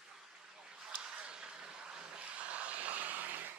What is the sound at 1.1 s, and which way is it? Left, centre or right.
Vehicle, right.